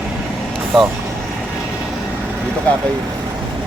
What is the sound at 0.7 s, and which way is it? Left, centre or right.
Speech, centre.